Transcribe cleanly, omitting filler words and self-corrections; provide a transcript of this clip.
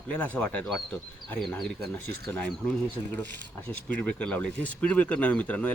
आपल्याला असं वाटतं, अरे नागरिकांना शिस्त नाही म्हणून हे सगळीकडं असे स्पीड ब्रेकर लावले. हे स्पीड ब्रेकर नाही मित्रांनो.